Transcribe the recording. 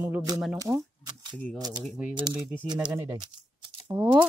Mulubi manong oh. Sige, wag may bisina gani day. Oh.